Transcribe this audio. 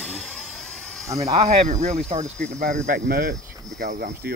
I mean, I haven't really started scooting the battery back much because I'm still